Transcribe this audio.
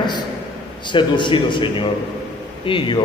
Has seducido, Señor, y yo.